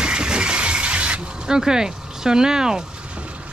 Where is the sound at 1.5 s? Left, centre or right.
Centre.